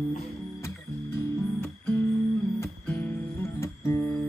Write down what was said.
(no speech)